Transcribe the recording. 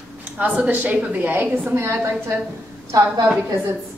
Also, the shape of the egg is something I'd like to talk about because it's